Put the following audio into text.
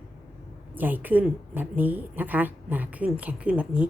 ใหญ่ขึ้นแบบนี้นะคะ หนาขึ้นแข็งขึ้นแบบนี้